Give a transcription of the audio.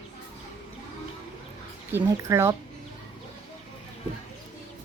กินให้ครบ